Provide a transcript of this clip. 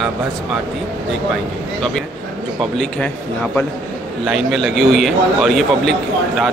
भस्म आरती देख पाएंगे। तो अभी जो पब्लिक है यहाँ पर लाइन में लगी हुई है और ये पब्लिक रात।